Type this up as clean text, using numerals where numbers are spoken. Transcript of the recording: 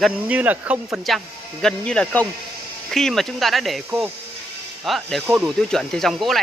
Gần như là 0%, gần như là không. Khi mà chúng ta đã để khô, đó, để khô đủ tiêu chuẩn thì dòng gỗ này.